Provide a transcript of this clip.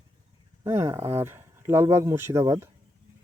হ্যাঁ, আর লালবাগ মুর্শিদাবাদ।